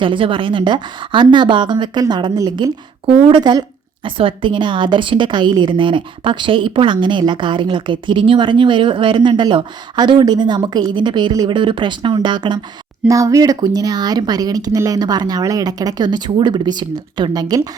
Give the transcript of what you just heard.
ജലജ പറയുന്നുണ്ട്, അന്ന് ആ ഭാഗം വെക്കൽ നടന്നില്ലെങ്കിൽ കൂടുതൽ സ്വത്തിങ്ങനെ ആദർശിന്റെ കയ്യിലിരുന്നേനെ. പക്ഷേ ഇപ്പോൾ അങ്ങനെയല്ല, കാര്യങ്ങളൊക്കെ തിരിഞ്ഞു പറഞ്ഞു വരുന്നുണ്ടല്ലോ. അതുകൊണ്ട് ഇനി നമുക്ക് ഇതിന്റെ പേരിൽ ഇവിടെ ഒരു പ്രശ്നം ഉണ്ടാക്കണം. നവ്യയുടെ കുഞ്ഞിനെ ആരും പരിഗണിക്കുന്നില്ല എന്ന് പറഞ്ഞ് അവളെ ഇടയ്ക്കിടയ്ക്ക് ഒന്ന് ചൂട് പിടിപ്പിച്ചിട്ടുണ്ടെങ്കിൽ